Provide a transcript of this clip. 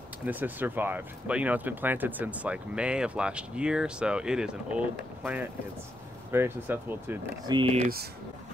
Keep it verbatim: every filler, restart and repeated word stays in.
This has survived, but you know, it's been planted since like May of last year, so it is an old plant. It's very susceptible to disease.